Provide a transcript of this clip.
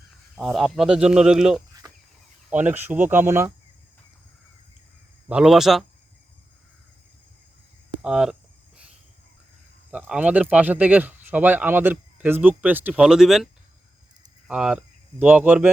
আর আপনাদের জন্য রইল অনেক শুভকামনা, ভালোবাসা। আর আমাদের পাশে থেকে সবাই আমাদের ফেসবুক পেজটি ফলো দিবেন আর দোয়া করবেন।